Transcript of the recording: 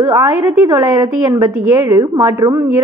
1987 மற்றும்.